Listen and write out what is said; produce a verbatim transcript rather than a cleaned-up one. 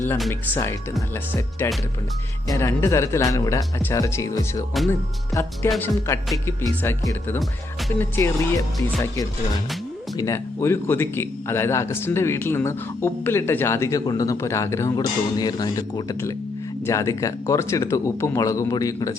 എല്ലാം മിക്സായിട്ട് നല്ല സെറ്റായിട്ടിരിപ്പുണ്ട്. ഞാൻ രണ്ട് തരത്തിലാണ് ഇവിടെ അച്ചാർ ചെയ്തു വെച്ചത്. ഒന്ന് അത്യാവശ്യം കട്ടിക്ക് പീസാക്കി എടുത്തതും പിന്നെ ചെറിയ പീസാക്കി എടുത്തതുമാണ്. പിന്നെ ഒരു കൊതിക്ക്, അതായത് അഗസ്റ്റിന്റെ വീട്ടിൽ നിന്ന് ഉപ്പിലിട്ട ജാതിക്ക കൊണ്ടുവന്നപ്പോൾ ഒരാഗ്രഹം കൂടെ തോന്നിയായിരുന്നു. അതിന്റെ കൂട്ടത്തിൽ ജാതിക്ക കുറച്ചെടുത്ത് ഉപ്പും മുളകും പൊടിയും കൂടെ.